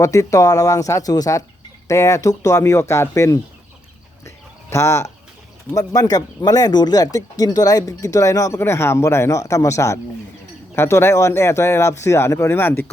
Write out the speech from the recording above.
บ่ติดต่อระหว่างสัตว์สู่สัตว์ แต่ทุกตัวมีโอกาสเป็น ถ้ามันกับแมลงดูดเลือด จะกินตัวใดกินตัวใดเนาะ มันก็ได้ห้ามบ่ได้เนาะ ธรรมชาติ ถ้าตัวใดอ่อนแอ ตัวใดรับเชื้อในปริมาณที่